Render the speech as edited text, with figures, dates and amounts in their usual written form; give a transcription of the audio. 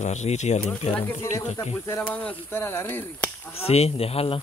La Riri a limpiar un poquito aquí. Si dejo esta pulsera van a asustar a la Riri. Ajá. Sí, déjala.